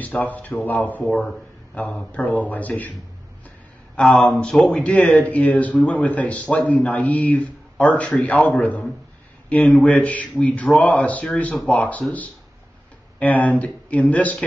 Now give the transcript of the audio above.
Stuff to allow for parallelization. So what we did is we went with a slightly naive RTree algorithm in which we draw a series of boxes, and in this